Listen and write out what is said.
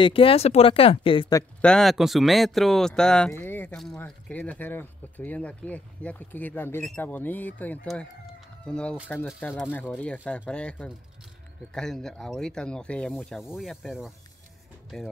¿Qué hace por acá? ¿Que está con su metro? Está... Sí, estamos queriendo hacer, construyendo aquí, ya que aquí el ambiente está bonito y entonces uno va buscando estar la mejoría, estar fresco. Casi ahorita no se oye mucha bulla, pero.